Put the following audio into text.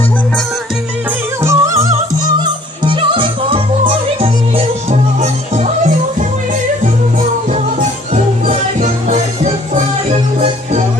Уморилась, я тобой пришла, а я вызвала. Уморилась, уморилась.